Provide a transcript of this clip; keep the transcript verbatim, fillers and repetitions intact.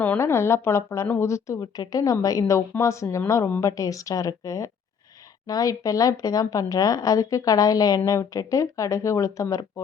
நல்லா பொல பொலன்னு உதுத்து விட்டுட்டு நம்ம இந்த உப்புமா செஞ்சோம்னா ரொம்ப டேஸ்ட்டாக இருக்குது. நான் இப்போல்லாம் இப்படி தான் பண்ணுறேன். அதுக்கு கடாயில் எண்ணெய் விட்டுட்டு கடுகு, உளுத்தம்பருப்பு.